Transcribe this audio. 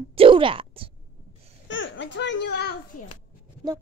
Do that. I'm throwing you out of here. No.